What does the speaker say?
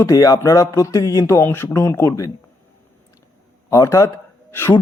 আপনারা প্রত্যেকে কিন্তু অংশগ্রহণ করবেন। অর্থাৎ।